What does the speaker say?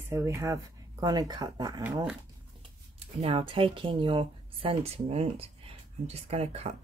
So we have gone and cut that out. Now taking your sentiment, I'm just going to cut